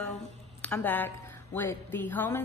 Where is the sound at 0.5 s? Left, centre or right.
Centre.